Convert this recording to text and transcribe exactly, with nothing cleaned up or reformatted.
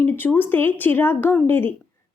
నిన్ను చూస్తే చిరాగ్గా ఉండేది.